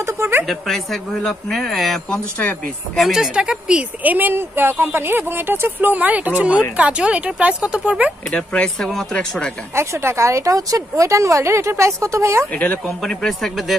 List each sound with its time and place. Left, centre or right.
0.0 s speech: right
0.5 s a woman's voice: centre
4.0 s speech: right
8.3 s speech: left
9.8 s a woman's voice: right
12.8 s speech: centre